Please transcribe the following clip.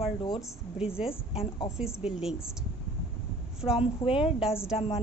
Roads, bridges and office buildings. From where does the money